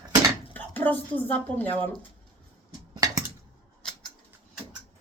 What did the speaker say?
Po prostu zapomniałam.